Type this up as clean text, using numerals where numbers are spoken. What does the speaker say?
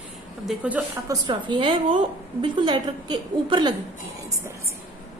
अब देखो जो अपोस्ट्रोफी है वो बिल्कुल लेटर के ऊपर लगी होती है इस तरह से।